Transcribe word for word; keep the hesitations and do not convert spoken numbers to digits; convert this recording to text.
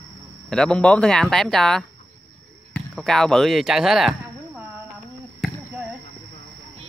Rồi đó bốn bốn thứ hai tám cho. Cao cao bự gì chơi hết à.